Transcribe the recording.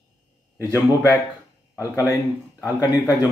ये jumbo bag अल्कानीर का।